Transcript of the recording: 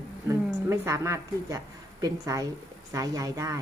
มันไม่สามารถที่จะเป็นสายใยได้